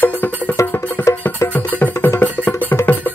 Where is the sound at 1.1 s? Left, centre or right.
Left.